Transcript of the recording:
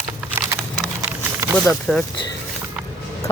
Bu da pört.